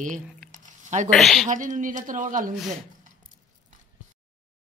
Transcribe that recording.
आज गोलू तू खा दे, नहीं तो और घालूंगी फिर।